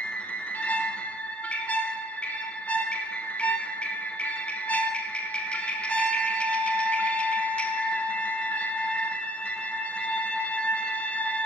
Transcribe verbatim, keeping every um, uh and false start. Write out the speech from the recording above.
(no speech)